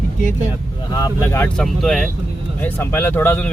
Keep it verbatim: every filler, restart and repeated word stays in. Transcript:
हा आपला घाट संपतोय, म्हणजे संपायला थोडा अजून.